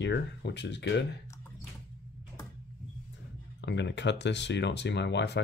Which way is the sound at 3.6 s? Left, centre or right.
Left.